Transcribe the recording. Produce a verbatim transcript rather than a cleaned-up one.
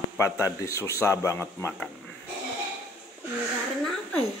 Apa tadi susah banget makan? Karena apa ya?